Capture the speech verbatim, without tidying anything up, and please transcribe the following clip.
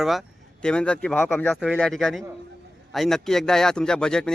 ते म्हणतात की भाव कमी जास्त होईल या ठिकाणी आणि नक्की एकदा या तुमच्या बजेटमध्ये.